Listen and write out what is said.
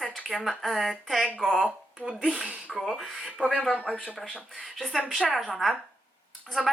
Tego puddingu. Powiem Wam, oj przepraszam, że jestem przerażona.